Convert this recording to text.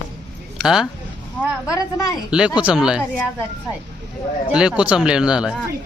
हा. हा, बरंच नाही. लय कुचमलाय. आजारी आजारीच आहे. लय कुचमले झालाय.